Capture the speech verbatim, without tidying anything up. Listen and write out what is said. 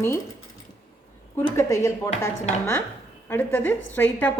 குறுக்க தையல் போட்டாச்சு நம்ம. அடுத்தது ஸ்ட்ரைட்டாக.